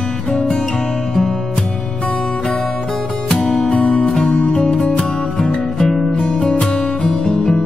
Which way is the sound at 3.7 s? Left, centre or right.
Left.